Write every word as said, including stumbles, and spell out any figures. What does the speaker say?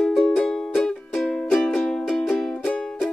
(no speech)